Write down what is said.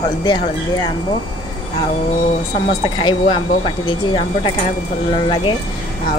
ହଳଦିଆ ହଳଦିଆ ଆମ୍ବ, ଆଉ ସମସ୍ତେ ଖାଇବୁ। ଆମ୍ବ କାଟି ଦେଇଛି। ଆମ୍ବଟା କାହାକୁ ଭଲ ନ ଲାଗେ? ଆଉ।